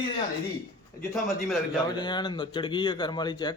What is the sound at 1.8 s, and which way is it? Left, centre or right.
A man's voice, centre.